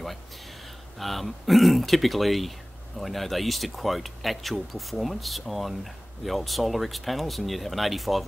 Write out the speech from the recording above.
Anyway, typically, I know they used to quote actual performance on the old Solarix panels, and you'd have an 85